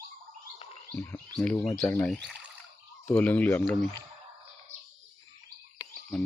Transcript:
นี่ครับไม่รู้มาจากไหน ตัวเหลืองๆก็มี มัน